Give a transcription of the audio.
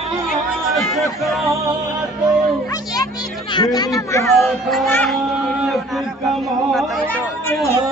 सका तो फिर क्या खाक कमाया।